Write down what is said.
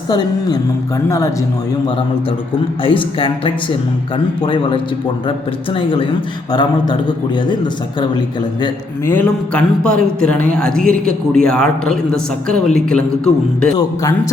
என்னும் கண் அலர்ஜி நோயும் வராமல் தடுக்கும். ஐஸ் கேட்ராக்ட்ஸ் என்னும் கண் புரை வளர்ச்சி போன்ற பிரச்சனைகளையும் வராமல் தடுக்கக்கூடியது இந்த சக்கரவள்ளி கிழங்கு. மேலும் கண் பார்வை திறனை அதிகரிக்கக்கூடிய ஆற்றல் இந்த சக்கரவள்ளி கிழங்குக்கு உண்டு. ஸோ கண்